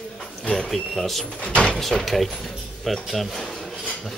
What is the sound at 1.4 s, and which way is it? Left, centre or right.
Speech, left.